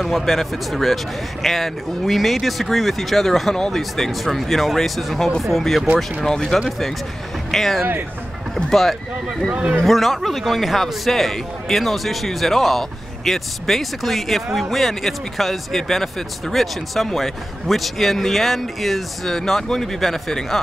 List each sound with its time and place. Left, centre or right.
0.0 s a man's voice: centre
9.5 s a man's voice: right
9.8 s a man's voice: centre